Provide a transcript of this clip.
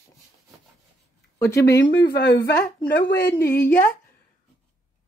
What do you mean, move over? I'm nowhere near you.